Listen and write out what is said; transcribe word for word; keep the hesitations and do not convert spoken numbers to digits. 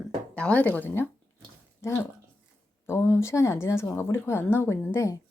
나와야 되거든요. 근데 너무 시간이 안 지나서 그런가 물이 거의 안 나오고 있는데.